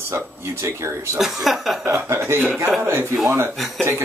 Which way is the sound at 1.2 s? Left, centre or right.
Centre.